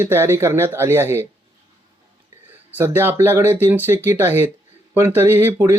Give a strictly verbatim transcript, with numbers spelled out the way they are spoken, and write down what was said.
तयारी करण्यात आली आहे. सध्या आपल्याकडे तीनशे किट आहेत, पण तरीही पुढील.